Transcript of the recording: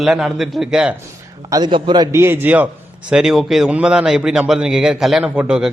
நடந்துட்டு இருக்க. அதுக்கப்புறம் டிஐஜியும் சரி ஓகே இது உண்மைதான், நான் எப்படி நம்புறதுன்னு கேட்க கல்யாண போட்டோ.